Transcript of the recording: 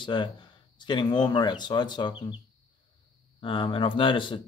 So it's getting warmer outside, so I can, and I've noticed that